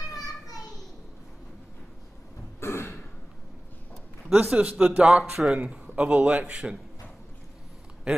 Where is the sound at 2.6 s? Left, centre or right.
Left.